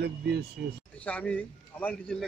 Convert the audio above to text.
দিয়ে শেষ। আচ্ছা, আমি আমার নিজের।